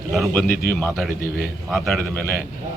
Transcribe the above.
ಎಲ್ಲರೂ ಬಂದಿದ್ವಿ, ಮಾತಾಡಿದ್ದೀವಿ. ಮಾತಾಡಿದ ಮೇಲೆ.